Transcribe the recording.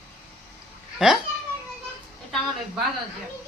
হ্যাঁ? এটা আমার ওই বাজার।